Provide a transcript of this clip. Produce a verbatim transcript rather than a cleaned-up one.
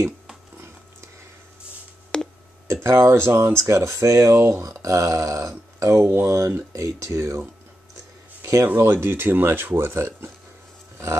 It powers on, it's got a fail, uh, oh one eight two. Can't really do too much with it. Uh,